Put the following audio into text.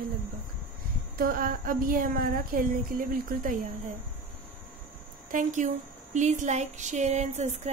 लगभग। तो अब ये हमारा खेलने के लिए बिल्कुल तैयार है। Thank you. Please like, share and subscribe.